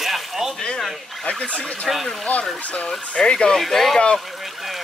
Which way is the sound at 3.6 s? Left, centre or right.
Centre.